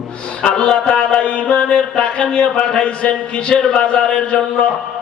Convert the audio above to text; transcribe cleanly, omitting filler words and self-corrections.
আল্লাহ তাআলা ঈমানের টাকা নিয়ে পাঠাইছেন কিসের বাজারের জন্য?